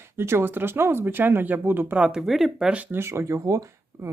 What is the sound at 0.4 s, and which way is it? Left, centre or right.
Speech, right.